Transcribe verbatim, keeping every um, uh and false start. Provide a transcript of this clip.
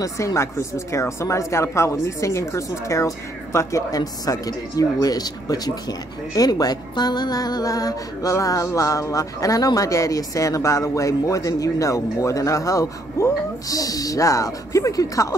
Sing my Christmas carol. Somebody's got a problem with me singing Christmas carols. Fuck it and suck it. You wish, but you can't. Anyway, la la la la la la la la. And I know my daddy is Santa, by the way, more than you know, more than a hoe. Woo, child. People keep calling.